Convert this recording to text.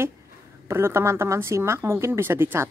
Perlu teman-teman simak, mungkin bisa dicatat.